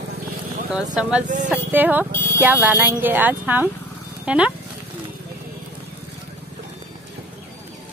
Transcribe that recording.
तो समझ सकते हो क्या बनाएंगे आज हम, है ना।